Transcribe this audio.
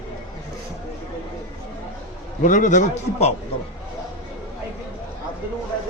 গোটা দেখো কি পাও।